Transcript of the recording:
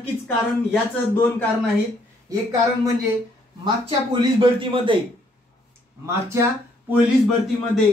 नक्कीच कारण याचं दोन कारण आहेत. एक कारण म्हणजे मागच्या पोलीस भरतीमध्ये.